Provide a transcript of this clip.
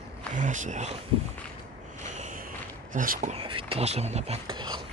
Se on. Tässä kolme vittua se monta pankkaa.